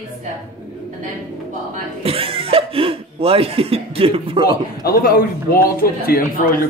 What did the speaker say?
And then what I might do is Why did you bro? I love how he walked up to you and thrown your.